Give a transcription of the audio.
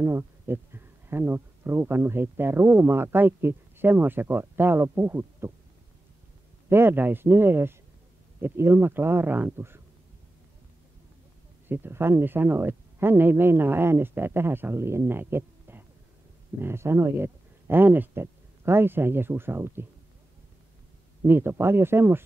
Sanoi, että hän on ruukannut heittää ruumaa kaikki semmoisen, kun täällä on puhuttu. Verdais nyt edes, että ilma klaaraantus. Sitten Fanni sanoi, että hän ei meinaa äänestää tähän salliin enää ketään. Mä sanoin, että äänestät kai sä Jeesus auti. Niitä on paljon semmoisia.